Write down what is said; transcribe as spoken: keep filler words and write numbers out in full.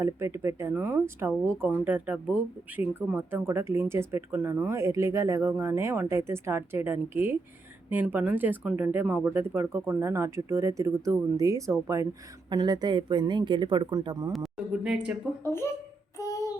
కలిపి పెట్టి పెట్టాను. Stove, counter tub, shrink మొత్తం కూడా క్లీన్ చేసి పెట్టుకున్నాను. ఎర్లీగా లెగవగానే వంట అయితే స్టార్ట్ చేయడానికి. నేను పనులు చేసుకుంటుంటే మా బుడ్డది పడుకోకుండా నా చుట్టూరే తిరుగుతూ ఉంది. సో పనులైతే అయిపోయింది, ఇంకెళ్ళి పడుకుంటాము. గుడ్ నైట్ చెప్పు.